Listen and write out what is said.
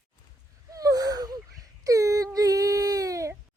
Мам, ти де?